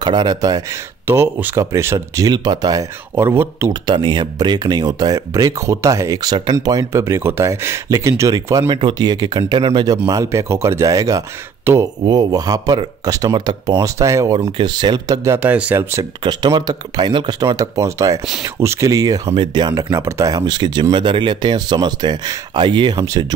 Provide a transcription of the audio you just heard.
खड़ा रहता है तो उसका प्रेशर झेल पाता है और वो टूटता नहीं है, ब्रेक नहीं होता है। ब्रेक होता है, एक सर्टन पॉइंट पे ब्रेक होता है, लेकिन जो रिक्वायरमेंट होती है कि कंटेनर में जब माल पैक होकर जाएगा तो वो वहाँ पर कस्टमर तक पहुँचता है और उनके सेल्फ तक जाता है, सेल्फ से कस्टमर तक, फाइनल कस्टमर तक पहुँचता है। उसके लिए हमें ध्यान रखना पड़ता है। हम इसकी जिम्मेदारी लेते हैं, समझते हैं। आइए हमसे।